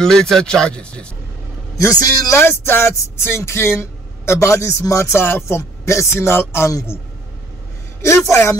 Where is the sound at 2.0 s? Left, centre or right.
Left.